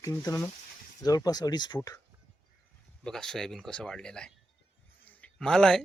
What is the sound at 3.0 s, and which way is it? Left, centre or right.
Speech, centre.